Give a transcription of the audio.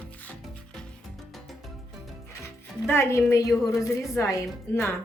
Далі ми його розрізаємо на